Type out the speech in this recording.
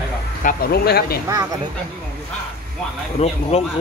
ครับ เอาลงเลยครับเนี่ย มากันเลย ลง ลง